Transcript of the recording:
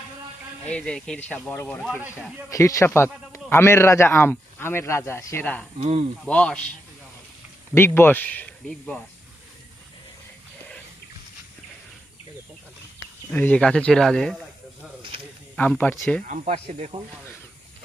এই যে খিরসা, বড় বড় খিরসা। খিরসাপাত, আমের রাজা আম। আমের রাজা, সেরা বস, বিগ বস। Big boss. এই যে গাছে চড়ে আছে, আম পাড়ছে। আম পাড়ছে দেখুন।